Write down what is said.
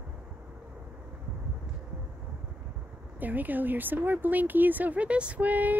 There we go. Here's some more blinkies over this way.